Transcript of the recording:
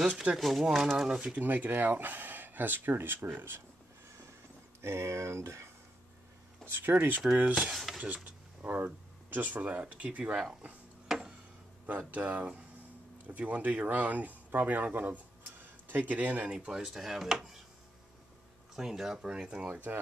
This particular one, I don't know if you can make it out, has security screws. And security screws just are just for that, to keep you out. But if you want to do your own, you probably aren't going to take it in any place to have it cleaned up or anything like that.